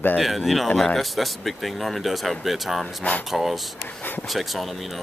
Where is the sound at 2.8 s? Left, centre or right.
Left.